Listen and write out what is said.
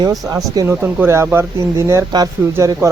News. আজকে নতুন করে আবার 3 দিনের কারফিউ জারি করা।